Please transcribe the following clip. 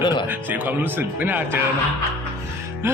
เรื่องอะไร เสียความรู้สึกไม่น่าเจอมัน